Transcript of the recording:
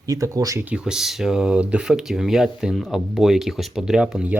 І також якихось дефектів, м'ятин або якихось подряпин я